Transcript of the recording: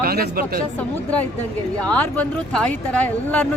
ಕಾಂಗ್ರೆಸ್ ಪಕ್ಷ ಸಮುದ್ರ ಇದ್ದಂಗೆ, ಯಾರು ಬಂದ್ರು ತಾಯಿ ತರ ಎಲ್ಲರನ್ನು.